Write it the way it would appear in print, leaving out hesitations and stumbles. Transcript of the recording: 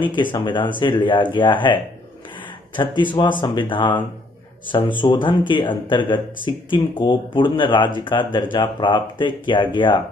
के संविधान से लिया गया है। 36वां संविधान संशोधन के अंतर्गत सिक्किम को पूर्ण राज्य का दर्जा प्राप्त किया गया।